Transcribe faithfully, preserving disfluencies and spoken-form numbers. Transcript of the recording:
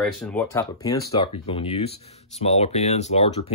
What type of pen stock are you gonna use? Smaller pens, larger pens.